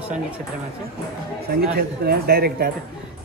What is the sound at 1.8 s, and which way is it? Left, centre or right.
Speech, right.